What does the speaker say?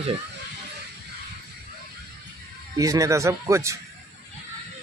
इसने था सब कुछ।